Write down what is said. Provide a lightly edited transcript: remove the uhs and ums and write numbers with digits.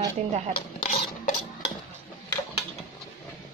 Natin lahat.